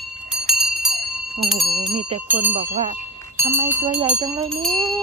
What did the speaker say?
โอ้โห มีแต่คนบอกว่าทำไมตัวใหญ่จังเลยเนี่